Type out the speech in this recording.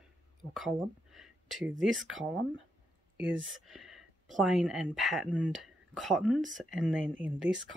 or column to this column is plain and patterned cottons, and then in this